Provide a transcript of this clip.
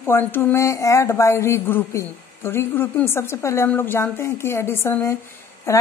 2 में add by regrouping. तो regrouping सबसे पहले हम लोग जानते हैं कि एडिशन में